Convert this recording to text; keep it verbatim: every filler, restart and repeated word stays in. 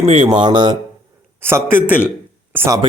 യുമാണ് സത്യത്തിൽ സഭ.